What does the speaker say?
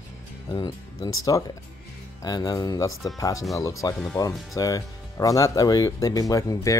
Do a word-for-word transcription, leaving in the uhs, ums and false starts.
than, than stock. And then that's the pattern that looks like on the bottom. So around that, they were, they've been working very